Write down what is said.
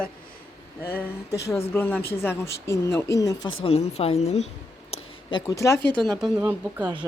Też rozglądam się za jakąś innym fasonem fajnym. Jak utrafię, to na pewno Wam pokażę.